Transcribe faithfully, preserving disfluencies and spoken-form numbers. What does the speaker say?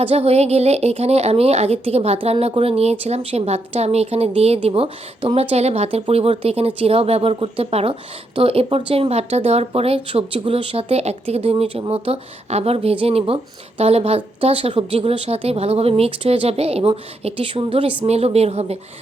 ভাজা হয়ে গেলে এখানে আমি আগের থেকে ভাত রান্না করে নিয়েছিলাম, সেই ভাতটা আমি এখানে দিয়ে দিব। তোমরা চাইলে ভাতের পরিবর্তে এখানে চিরাও ব্যবহার করতে পারো। তো এ পর্যায়ে আমি ভাতটা দেওয়ার পরে সবজিগুলোর সাথে এক থেকে দুই মিনিটের মতো আবার ভেজে নিব। তাহলে ভাতটা সবজিগুলোর সাথে ভালোভাবে মিক্সড হয়ে যাবে এবং একটি সুন্দর স্মেলও বের হবে।